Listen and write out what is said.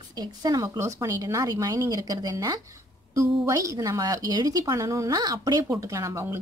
எக்ஸை நம்ம க்ளோஸ் பண்ணிட்டோம்னா ரிமைனிங் இருக்கிறது என்ன? 2y. இது நம்ம எழுதி பண்ணணும்னா அப்படியே போட்டுக்கலாம். நம்ம உங்களுக்கு.